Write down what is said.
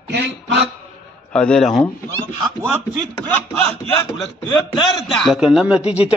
هذيلا هم. لكن لما تيجي.